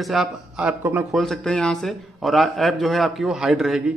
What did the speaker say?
से आप ऐप को अपना खोल सकते हैं यहाँ से और ऐप जो है आपकी वो हाइड रहेगी।